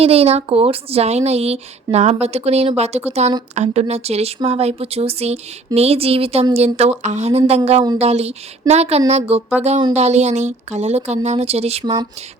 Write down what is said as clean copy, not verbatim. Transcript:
ఏదైనా course join అయ్యి నా బతుకు నేను బతుకుతాను అంటున్న చరిష్మా వైపు చూసి, నీ జీవితం ఎంతో ఆనందంగా ఉండాలి, నాకన్నా గొప్పగా ఉండాలి అని కలలు కన్నాను చరిష్మా.